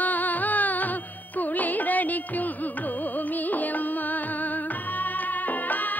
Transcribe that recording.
குளிரடிக்கும் பூமியம்மா.